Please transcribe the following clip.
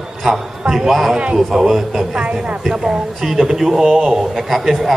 ครับ พิมพ์ว่า Two Flower เติม S เนี่ยครับติดกัน TWO นะครับ FL.